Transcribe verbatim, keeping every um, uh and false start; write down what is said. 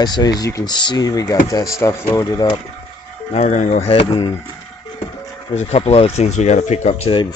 So as you can see, we got that stuff loaded up. Now we're gonna go ahead and there's a couple other things we gotta pick up today.